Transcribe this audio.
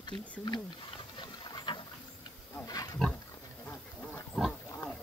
Chín xuống rồi.